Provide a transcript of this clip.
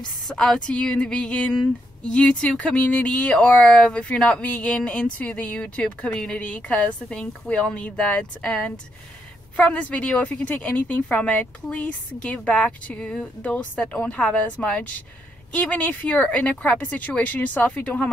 Out to you in the vegan YouTube community, or if you're not vegan, into the YouTube community, because I think we all need that. And from this video, if you can take anything from it, please give back to those that don't have as much. Even if you're in a crappy situation yourself, you don't have